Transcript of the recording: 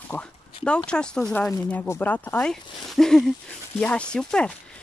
Dolgčas, to zraven je njegov brat, aj. Ja, super.